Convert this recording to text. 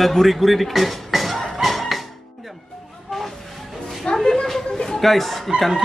Gurih-gurih dikit. Guys, ikan.